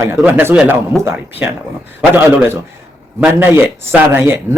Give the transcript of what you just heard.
င်းတာ။သူတို့ကနတ်ဆိုးရဲ့လက်အောက်မှာမုသာတွေဖြန့်တာပေါ့နော်။ဘာကြောင့်အဲ့လိုလဲဆိုမာရ်နတ်ရဲ့စာတန်ရဲ့။